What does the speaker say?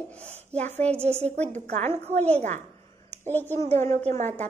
या फिर जैसे कोई दुकान खोलेगा। लेकिन दोनों के माता।